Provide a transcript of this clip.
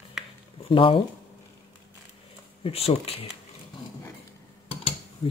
Now it's okay. We